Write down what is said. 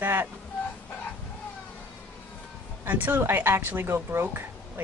That until I actually go broke,